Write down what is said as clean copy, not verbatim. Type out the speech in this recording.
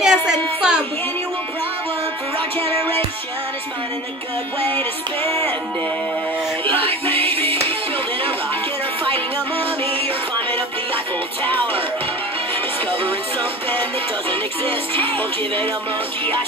And Fab. The annual problem for our generation is finding a good way to spend it. Like maybe building a rocket or fighting a mummy or climbing up the Eiffel Tower. Discovering something that doesn't exist or giving a monkey.